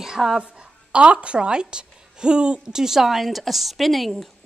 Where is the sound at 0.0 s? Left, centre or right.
Centre.